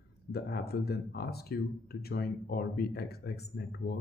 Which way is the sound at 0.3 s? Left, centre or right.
Left.